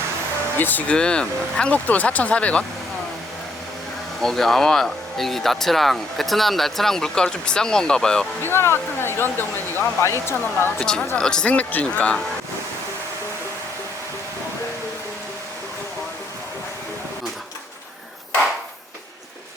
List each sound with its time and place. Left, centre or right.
0.6 s speech: left
4.2 s speech: centre
8.4 s speech: left
10.8 s speech: centre